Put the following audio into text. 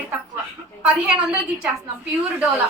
తక్కువ 1500కి ఇచ్చేస్తున్నాం. ప్యూర్ డోలా.